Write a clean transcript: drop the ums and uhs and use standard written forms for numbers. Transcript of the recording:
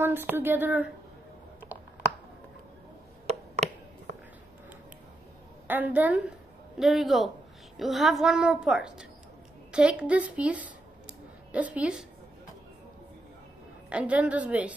Ones together, and then there you go. You have one more part. Take this piece, and then this base.